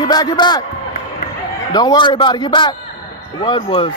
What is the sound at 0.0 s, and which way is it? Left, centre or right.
Speech, centre.